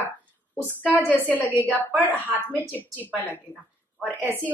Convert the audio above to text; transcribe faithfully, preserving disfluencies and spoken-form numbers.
उसका जैसे लगेगा, पर हाथ में चिपचिपा लगेगा। और ऐसी।